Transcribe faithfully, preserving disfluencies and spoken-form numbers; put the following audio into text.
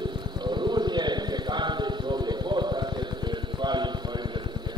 Różnie się każdy człowiek, tak się chwali swoim, że.